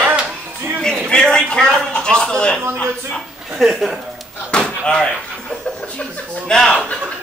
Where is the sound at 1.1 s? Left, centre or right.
Centre.